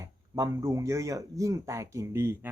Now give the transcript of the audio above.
บำรุงเยอะๆยิ่งแตกกิ่งดีนะ